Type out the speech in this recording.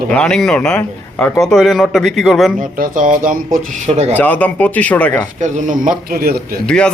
Running not না? আর কত হলে নটটা বিক্রি করবেন? নটটা চাওয়া দাম 2500 টাকা। চাওয়া দাম 2500 টাকা। আজকের জন্য মাত্র 2000 টাকা।